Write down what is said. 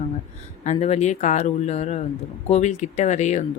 அந்த வழியே கார் உள்ளார வந்துடும். கோவில் கிட்ட வரையே வந்துடும்.